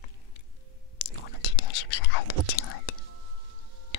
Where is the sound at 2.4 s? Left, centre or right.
Left.